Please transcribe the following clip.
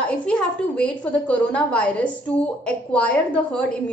If we have to wait for the coronavirus to acquire the herd immunity,